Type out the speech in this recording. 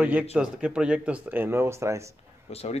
¿Qué proyectos nuevos traes? Pues ahorita.